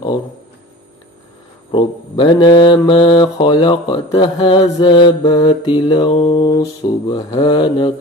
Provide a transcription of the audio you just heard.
الأرض. ربنا ما خلقت هذا باطلا سبحانك.